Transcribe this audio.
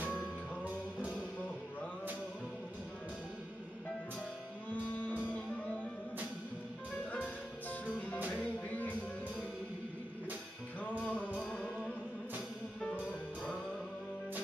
Come around. To maybe come around.